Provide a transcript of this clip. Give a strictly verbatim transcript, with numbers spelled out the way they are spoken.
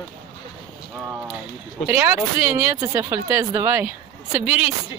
Реакции нет у тебя, Фальтес, давай. Соберись.